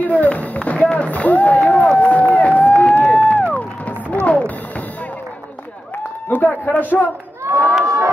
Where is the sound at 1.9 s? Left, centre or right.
Left.